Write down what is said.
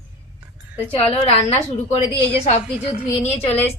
তো চলো রান্না শুরু করে দিই। এই যে সবকিছু ধুয়ে নিয়ে চলে এসেছি।